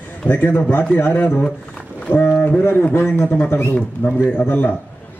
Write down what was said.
ಯಾಕೆಂದ್ರೆ ಬಾಕಿ ಯಾರ್ಯಾದ್ರು "Where are you going?" ಅಂತ ಮಾತಾಡ್ಸೋದು ನಮಗೆ ಅದಲ್ಲ.